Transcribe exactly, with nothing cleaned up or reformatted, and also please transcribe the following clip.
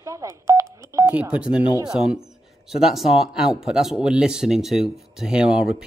Keep putting the noughts on. So that's our output. That's what we're listening to to hear our repeat.